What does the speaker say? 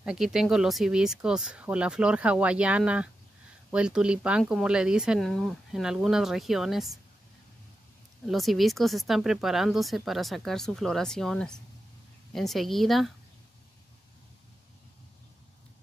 Aquí tengo los hibiscos o la flor hawaiana o el tulipán, como le dicen en algunas regiones. Los hibiscos están preparándose para sacar sus floraciones. Enseguida.